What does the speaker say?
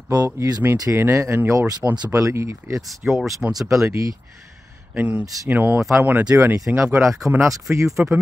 But you maintain it, and your responsibility, it's your responsibility. And, you know, if I want to do anything, I've got to come and ask for you for permission.